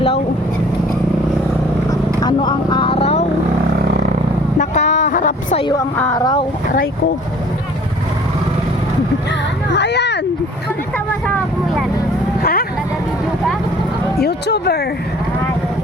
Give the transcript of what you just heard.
Ilaw. Ano ang araw? Nakaharap sa'yo ang araw. Aray ko. Ayan. Bakit sama-sama mo yan? Ha? Naga-video ka? YouTuber. Ay.